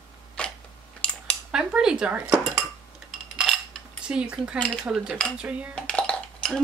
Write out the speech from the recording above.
I'm pretty dark. So you can kind of tell the difference right here.